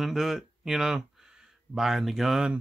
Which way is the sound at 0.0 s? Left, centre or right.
Centre.